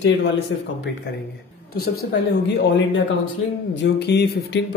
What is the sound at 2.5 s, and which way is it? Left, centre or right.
Speech, left.